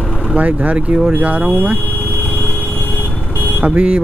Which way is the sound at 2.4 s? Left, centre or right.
Left.